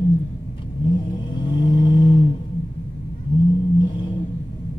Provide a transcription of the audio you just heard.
(no speech)